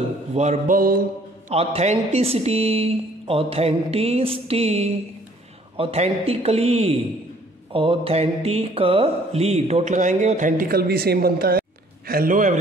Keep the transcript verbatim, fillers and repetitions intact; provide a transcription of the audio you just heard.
Verbal, authenticity, authenticity, authentically, authentically, dot लगाएंगे, ऑथेंटिकल भी same बनता है। हेलो।